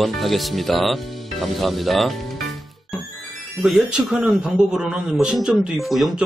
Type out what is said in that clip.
하겠습니다. 감사합니다. 그러니까 예측하는 방법으로는 뭐 신점도 있고 0.